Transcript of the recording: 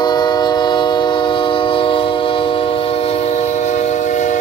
(no speech)